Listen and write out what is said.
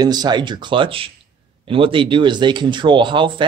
Inside your clutch, and what they do is they control how fast.